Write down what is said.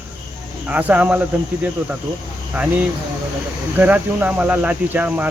असं आम्हाला धमकी देत होता तो आणि घरात येऊन आम्हाला लाठीचार मार.